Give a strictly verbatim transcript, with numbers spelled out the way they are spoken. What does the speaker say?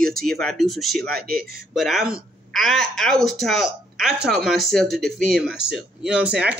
Guilty if I do some shit like that. But I'm I I was taught I taught myself to defend myself. You know what I'm saying? I